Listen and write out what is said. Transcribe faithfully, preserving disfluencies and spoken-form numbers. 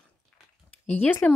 Если